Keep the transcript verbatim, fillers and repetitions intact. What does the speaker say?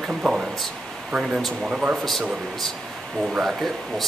Components, bring it into one of our facilities, we'll rack it, we'll